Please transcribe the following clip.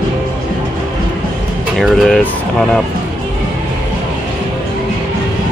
Here it is. Come on up.